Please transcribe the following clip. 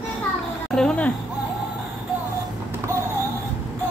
रहे हो ना?